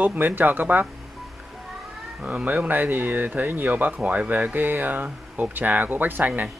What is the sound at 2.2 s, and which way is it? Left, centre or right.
Speech, right.